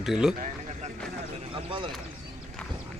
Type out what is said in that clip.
వీళ్ళు.